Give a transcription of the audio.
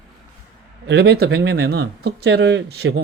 엘리베이터 벽면에는 석재를 시공.